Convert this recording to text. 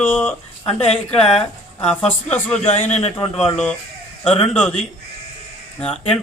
అంటే ఇక్కడ ఫస్ట్ క్లాస్లో జాయిన్ అయినటువంటి వాళ్ళు, రెండోది.